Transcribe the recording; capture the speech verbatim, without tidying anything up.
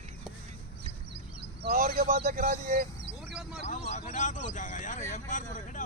और के बाद करा दिए। ओवर के बाद मार दियो। खड़ा तो हो जाएगा यार, एम्पायर तो खड़ा।